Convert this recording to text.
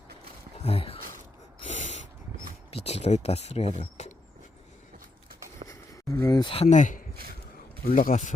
아이고, 며칠 더 있다 쓸어야 되겠다. 오늘 산에 올라가서.